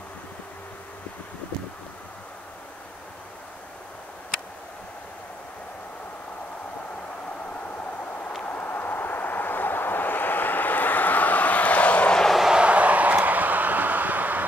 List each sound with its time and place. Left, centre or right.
8.5 s vehicle: left
12.3 s vehicle: centre
12.5 s a sound: right